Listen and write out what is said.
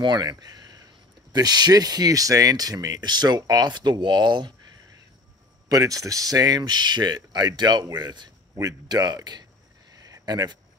Morning. The shit he's saying to me is so off the wall, but it's the same shit I dealt with with Doug. And if